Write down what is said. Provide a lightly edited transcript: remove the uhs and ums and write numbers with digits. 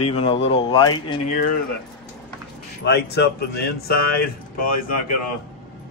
Even a little light in here that lights up on the inside. Probably is not gonna